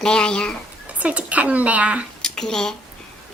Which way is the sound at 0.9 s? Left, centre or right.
Right.